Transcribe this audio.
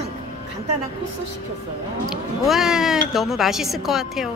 간단한 코스 시켰어요. 와, 너무 맛있을 것 같아요.